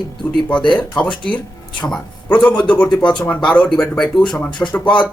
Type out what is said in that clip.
দুটি পদের সমষ্টির সমান। প্রথম মধ্যবর্তী পদ সমান 12 ডিভাইডেড বাই 2 সমান ষষ্ঠ পদ।